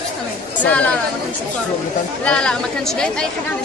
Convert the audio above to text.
تمام. لا لا لا، ما كانش مكرر. لا لا، ما كانش جايب اي حاجة عن.